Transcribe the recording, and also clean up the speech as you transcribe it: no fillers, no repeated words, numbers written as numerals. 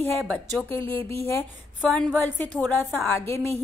है, बच्चों के लिए भी है। फन वर्ल्ड से थोड़ा सा आगे में ही।